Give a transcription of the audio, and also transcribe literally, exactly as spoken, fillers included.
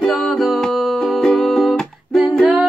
Todo. Ven.